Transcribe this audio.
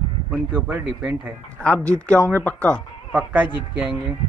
उनके ऊपर डिपेंड है। आप जीत के आओगे पक्का? पक्का जीत के आएंगे।